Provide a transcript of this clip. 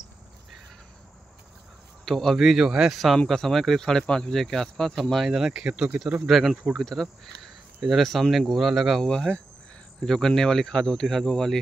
तो अभी जो है शाम का समय करीब 5:30 बजे के आसपास हम आए इधर खेतों की तरफ, ड्रैगन फ्रूट की तरफ। इधर सामने गोरा लगा हुआ है, जो गन्ने वाली खाद होती है वो वाली।